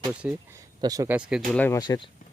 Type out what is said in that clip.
করছি। দর্শক, আজকে জুলাই মাসের